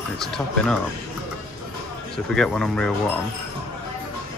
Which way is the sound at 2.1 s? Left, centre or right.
Centre.